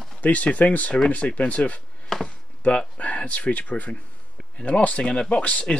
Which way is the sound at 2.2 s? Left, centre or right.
Left.